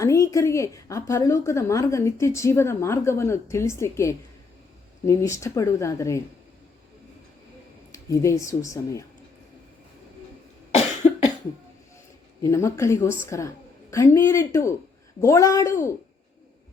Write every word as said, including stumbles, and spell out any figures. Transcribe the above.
ಅನೇಕರಿಗೆ ಆ ಪರಲೋಕದ ಮಾರ್ಗ, ನಿತ್ಯ ಜೀವದ ಮಾರ್ಗವನ್ನು ತಿಳಿಸಲಿಕ್ಕೆ ನೀನು ಇಷ್ಟಪಡುವುದಾದರೆ ಇದೇ ಸುಸಮಯ. ನಿನ್ನ ಮಕ್ಕಳಿಗೋಸ್ಕರ ಕಣ್ಣೀರಿಟ್ಟು ಗೋಳಾಡು.